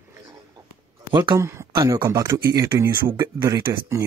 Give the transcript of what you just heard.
Welcome and welcome back to EA2 News, who get the latest news.